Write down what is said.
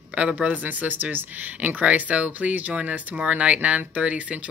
Other brothers and sisters in Christ. So please join us tomorrow night, 9:30 Central.